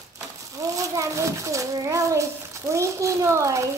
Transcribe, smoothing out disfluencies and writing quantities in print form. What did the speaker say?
Rolls and makes a really squeaky noise.